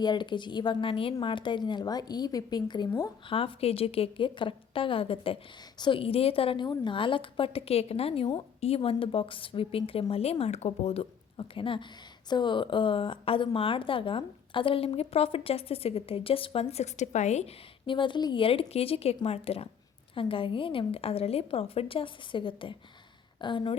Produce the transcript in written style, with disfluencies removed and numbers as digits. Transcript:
2 KG. ಇವಾಗ ನಾನು ಏನು ಮಾಡ್ತಾಯಿದ್ದೀನಲ್ವ, ಈ whipping cream half KG ಕೇಕ್ಗೆ ಕರೆಕ್ಟಾಗಿ ಆಗುತ್ತೆ. ಸೊ ಇದೇ ಥರ ನೀವು 4 ಪಟ್ಟು ಕೇಕ್ನ ನೀವು ಈ ಒಂದು ಬಾಕ್ಸ್ ವಿಪ್ಪಿಂಗ್ ಕ್ರೀಮಲ್ಲಿ ಮಾಡ್ಕೋಬೋದು, ಓಕೆನಾ? ಸೊ ಅದು ಮಾಡಿದಾಗ ಅದರಲ್ಲಿ ನಿಮಗೆ ಪ್ರಾಫಿಟ್ ಜಾಸ್ತಿ ಸಿಗುತ್ತೆ. ಜಸ್ಟ್ 165, ನೀವು ಅದರಲ್ಲಿ 2 ಕೆಜಿ ಕೇಕ್ ಮಾಡ್ತೀರಾ, ಹಾಗಾಗಿ ನಿಮ್ಗೆ ಅದರಲ್ಲಿ ಪ್ರಾಫಿಟ್ ಜಾಸ್ತಿ ಸಿಗುತ್ತೆ ನೋಡಿ.